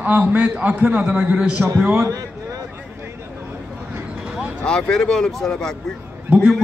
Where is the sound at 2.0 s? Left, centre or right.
Right.